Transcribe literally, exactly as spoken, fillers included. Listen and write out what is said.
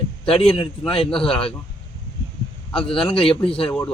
தடியை நிறுத்தினா என்ன சார் ஆகும்? அந்த ஜனங்க எப்படி சார் ஓடுவாங்க?